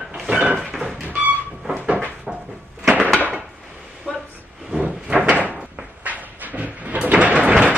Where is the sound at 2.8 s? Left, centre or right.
Right.